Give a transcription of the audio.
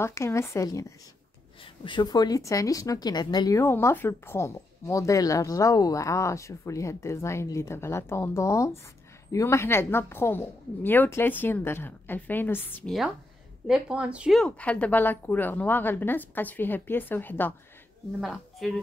باقي ما ساليناش. وشوفوا لي تاني شنو كاين عندنا اليوم في ال promo، موديل الروعة. شوفوا لي هاد ال design اللي دابا la tendance. اليوم حنا عندنا برومو 130 درهم، 2600. Les pointures بحال دابا la couleur noire البنات بقات فيها pièce وحده، النمرة.